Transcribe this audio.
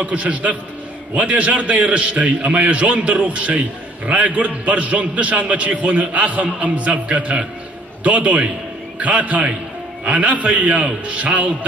Куы сыздӕхт, уӕд йӕ зӕрдӕйы рыстӕй ӕмӕ йӕ зонды рухсӕй райгуырд, бӕрзонд нысанмӕ чи хоны, ахӕм ӕмдзӕвгӕтӕ: «Додой», «Катай», «Ӕнӕфыййау», «Салдат».